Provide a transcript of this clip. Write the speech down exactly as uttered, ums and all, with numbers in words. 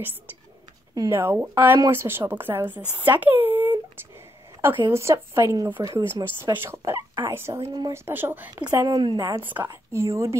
No, I'm more special because I was the second. Okay, let's stop fighting over who is more special, but I still think I'm more special because I'm a mascot. You would be.